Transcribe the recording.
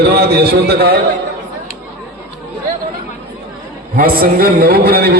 भैरवनाथ यशवंत काळ हा संघ 9 गुणांनी.